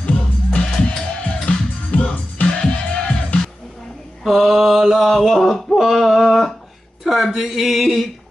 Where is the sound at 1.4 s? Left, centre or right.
Left.